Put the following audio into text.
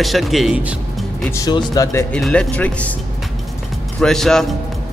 Pressure gauge, it shows that the electric pressure.